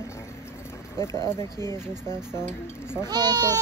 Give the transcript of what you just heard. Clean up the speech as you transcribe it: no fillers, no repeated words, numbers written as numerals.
With the other kids and stuff. So far so